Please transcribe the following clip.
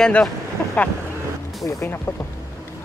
Uy, acá hay una foto.